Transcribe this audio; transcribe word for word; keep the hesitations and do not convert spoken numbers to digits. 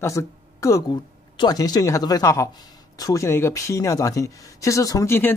但是个股赚钱效应还是非常好，出现了一个批量涨停。其实从今天。